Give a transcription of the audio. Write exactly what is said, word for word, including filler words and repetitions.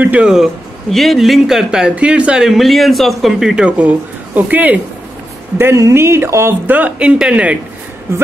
ये लिंक करता है ढेर सारे millions of computer को। Okay, then need of the internet.